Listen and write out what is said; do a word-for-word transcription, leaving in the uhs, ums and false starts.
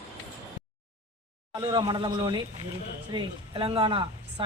సాలూర మండలంలోని శ్రీ తెలంగాణ.